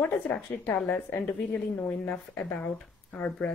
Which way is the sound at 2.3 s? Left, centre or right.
Left.